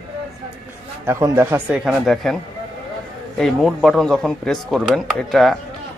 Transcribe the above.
এখন দেখাচ্ছে, এখানে দেখেন, এই মুড বাটন যখন প্রেস করবেন এটা।